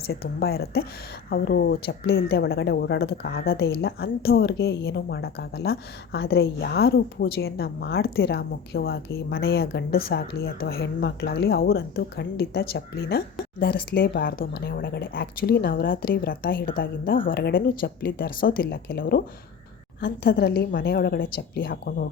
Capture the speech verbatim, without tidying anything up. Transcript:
ತುಂಬ ಇರುತ್ತೆ. ಅವರು ಚಪ್ಪಲಿ ಇಲ್ಲದೆ ಒಳಗಡೆ ಓಡಾಡೋದಕ್ಕೆ ಆಗೋದೇ ಇಲ್ಲ. ಅಂಥವ್ರಿಗೆ ಏನೂ ಮಾಡೋಕ್ಕಾಗಲ್ಲ. ಆದರೆ ಯಾರು ಪೂಜೆಯನ್ನು ಮಾಡ್ತೀರಾ, ಮುಖ್ಯವಾಗಿ ಮನೆಯ ಗಂಡಸಾಗಲಿ ಅಥವಾ ಹೆಣ್ಮಕ್ಳಾಗಲಿ, ಅವರಂತೂ ಖಂಡಿತ ಚಪ್ಪಲಿನ ಧರಿಸಲೇಬಾರ್ದು ಮನೆ ಒಳಗಡೆ. ಆ್ಯಕ್ಚುಲಿ ನವರಾತ್ರಿ ವ್ರತ ಹಿಡ್ದಾಗಿಂದ ಹೊರಗಡೆನೂ ಚಪ್ಪಲಿ ಧರಿಸೋದಿಲ್ಲ ಕೆಲವರು. ಅಂಥದ್ರಲ್ಲಿ ಮನೆಯೊಳಗಡೆ ಚಪ್ಪಲಿ ಹಾಕ್ಕೊಂಡು.